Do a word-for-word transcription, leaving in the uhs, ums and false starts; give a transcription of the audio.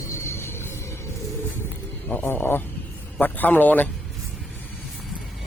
อ๋ออ๋ออ๋อ วัดความร้อนเลย